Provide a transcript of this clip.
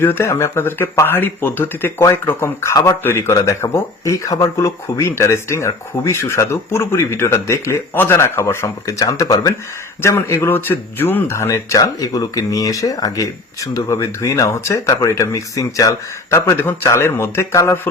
ভিডিওতে আমি আপনাদেরকে পাহাড়ি পদ্ধতিতে কয়েক রকম খাবার তৈরি করা দেখাবো। এই খাবারগুলো খুবই ইন্টারেস্টিং আর খুবই সুস্বাদু। পুরোপুরি ভিডিওটা দেখলে অজানা খাবার সম্পর্কে জানতে পারবেন। যেমন এগুলো হচ্ছে জুম ধানের চাল, এগুলোকে নিয়ে এসে আগে সুন্দরভাবে ধুয়ে নেওয়া হচ্ছে, তারপর এটা মিক্সিং চাল, তারপরে দেখুন চালের মধ্যে কালারফুল।